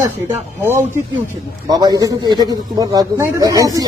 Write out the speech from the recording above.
আসে, এটা হওয়া উচিত কি উচিত না? বাবা, এটা কিন্তু তোমার রাজনৈতিক না, এটা তো NC।